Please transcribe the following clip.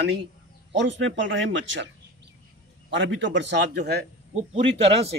पानी और उसमें पल रहे मच्छर, और अभी तो बरसात जो है वो पूरी तरह से।